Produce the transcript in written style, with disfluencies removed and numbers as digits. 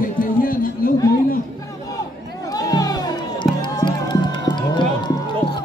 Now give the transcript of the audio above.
Thei hian lo buai la.